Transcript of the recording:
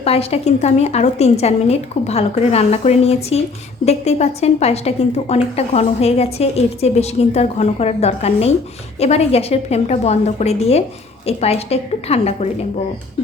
পায়েসটা কিন্তু আমি আরও 3-4 মিনিট খুব ভালো করে রান্না করে নিয়েছি। দেখতেই পাচ্ছেন পায়েসটা কিন্তু অনেকটা ঘন হয়ে গেছে, এর চেয়ে বেশি কিন্তু আর ঘন করার দরকার নেই। এবারে গ্যাসের ফ্লেমটা বন্ধ করে দিয়ে এই পায়েসটা একটু ঠান্ডা করে নেব।